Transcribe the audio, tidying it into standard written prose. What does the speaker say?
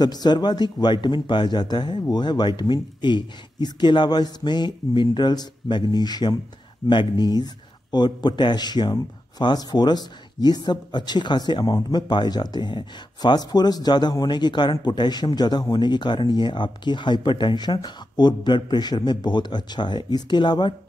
सर्वाधिक विटामिन पाया जाता है वो है विटामिन ए। इसके अलावा इसमें minerals magnesium, manganese और पोटेशियम, फास्फोरस, ये सब अच्छे खासे अमाउंट में पाए जाते हैं। फास्फोरस ज़्यादा होने के कारण, पोटेशियम ज़्यादा होने के कारण ये आपके हाइपरटेंशन और ब्लड प्रेशर में बहुत अच्छा है। इसके अलावा